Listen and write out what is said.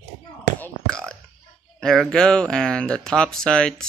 Oh god. There we go, and the top side.